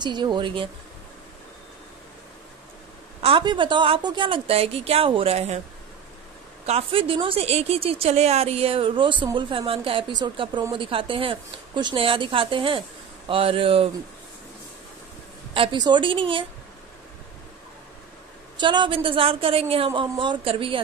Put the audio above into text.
चीज़ें हो रही हैं। आप ही बताओ, आपको क्या लगता है कि क्या हो रहा है? काफ़ी दिनों से एक ही चीज़ चले आ रही है। रोज़ सुम्बुल फहमान का एपिसोड का प्रोमो दिखाते हैं, कुछ नया दिखाते हैं और एपिसोड ही नहीं है। चलो अब इंतज़ार करेंगे हम और कर भी क्या।